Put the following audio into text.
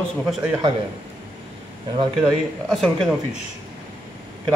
ما فيهاش اي حاجة يعني. بعد كده إيه أسهل من كده مفيش. كده.